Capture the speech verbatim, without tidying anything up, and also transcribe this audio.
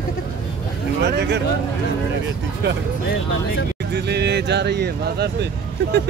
ले जा रही है बाजार पे।